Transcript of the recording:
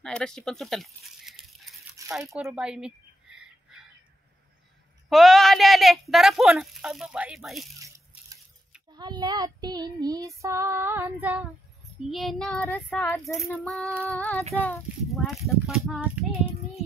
नाही, रशी पण सुटल. काय करू बाई मी? हो, आले आले, जरा फोन. अगं बाई बाई. झाल्या तिन्ही सांजा, येणार साजन माझा, वाट पाहते मी.